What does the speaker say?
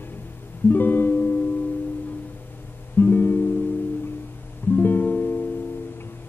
(no speech)